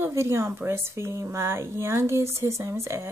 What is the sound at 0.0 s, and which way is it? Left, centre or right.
A woman's voice, right.